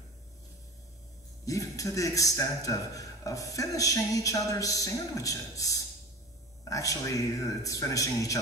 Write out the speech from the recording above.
Even to the extent of finishing each other's sandwiches. Actually, it's finishing each